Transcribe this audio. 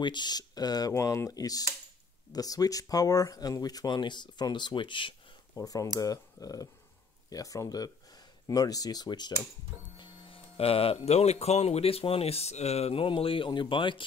Which one is the switch power and which one is from the switch or from the emergency switch there. The only con with this one is normally on your bike.